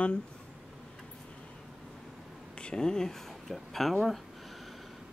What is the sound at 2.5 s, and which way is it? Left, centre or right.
Speech, centre.